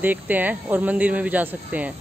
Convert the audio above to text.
देखते हैं और मंदिर में भी जा सकते हैं।